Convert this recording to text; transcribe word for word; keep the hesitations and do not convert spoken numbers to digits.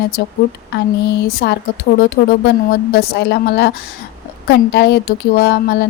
कूट आणि सारखं थोडं थोडं बनवत बसायला मला कंटाळा येतो किंवा मला.